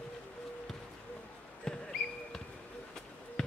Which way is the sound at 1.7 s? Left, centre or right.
Centre.